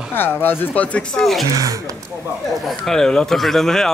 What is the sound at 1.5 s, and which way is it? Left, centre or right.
Speech, right.